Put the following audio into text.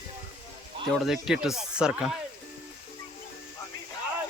तेवढाच एक टेटस सारखा.